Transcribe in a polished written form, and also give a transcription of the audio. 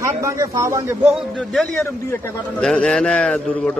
হাত ভাঙে, পা ভাঙে, বহুত ডেলি এরকম দুই একটা ঘটনা। দুর্ঘটনা।